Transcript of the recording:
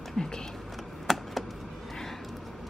Okay.